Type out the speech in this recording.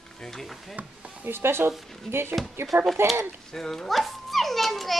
You get your pen. Your special, get your purple pen. See, look. What's the name?